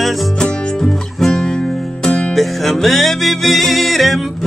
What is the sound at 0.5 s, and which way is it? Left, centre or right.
Music, left.